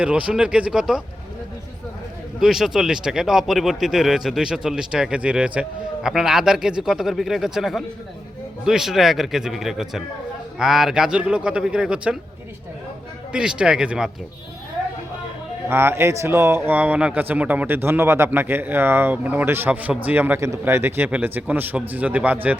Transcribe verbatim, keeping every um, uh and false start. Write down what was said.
রসুনের কেজি কত? দুইশো চল্লিশ টাকা। এটা অপরিবর্তিতই রয়েছে, দুইশো চল্লিশ টাকা কেজি রয়েছে। আপনার আদার কেজি কত করে বিক্রয় করছেন এখন? দুইশো টাকা করে কেজি বিক্রয় করছেন। আর গাজরগুলো কত বিক্রয় করছেন? তিরিশ টাকা কেজি মাত্র। আহ, এই ছিল ওনার কাছে মোটামুটি। ধন্যবাদ আপনাকে। আহ, মোটামুটি সব সবজি আমরা কিন্তু প্রায় দেখিয়ে ফেলেছি। কোনো সবজি যদি বাদ যেয়ে